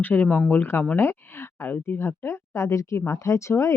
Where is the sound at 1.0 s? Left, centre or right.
Left.